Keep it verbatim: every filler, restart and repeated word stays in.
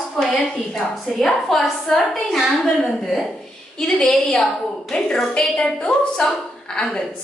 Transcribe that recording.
Square theta, சரியா? For certain angle வந்து இது வேரி ஆகும் when rotated to some angle.